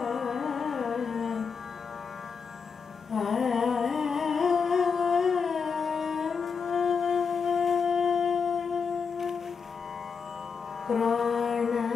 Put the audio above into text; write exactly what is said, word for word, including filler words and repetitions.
ಪ್ರಾಣ.